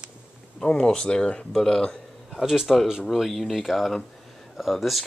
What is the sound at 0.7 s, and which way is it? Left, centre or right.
Speech, centre.